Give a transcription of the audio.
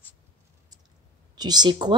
Tu sais quoi?